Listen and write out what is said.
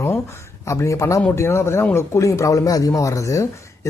அப்படி நீங்கள் பண்ணாமல் விட்டீங்கன்னா பார்த்தீங்கன்னா உங்களுக்கு கூலிங் ப்ராப்ளமே அதிகமாக வர்றது.